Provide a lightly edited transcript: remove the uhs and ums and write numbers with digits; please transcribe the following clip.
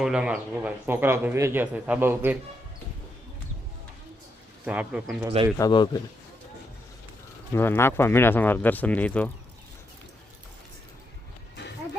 ઓલા મારા ભાઈ છોકરા તો બે ગયા છે ધાબા ઉપર, તો આપણે પણ તો આવી ધાબા ઉપર નાખવા મીણા છે મારા દર્શન નહીં તો.